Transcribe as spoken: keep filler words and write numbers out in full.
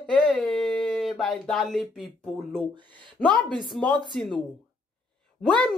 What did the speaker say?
Hey, my darling people, oh, not be small thing oh. When.